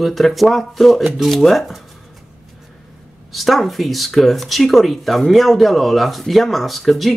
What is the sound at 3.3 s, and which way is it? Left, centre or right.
Speech, centre.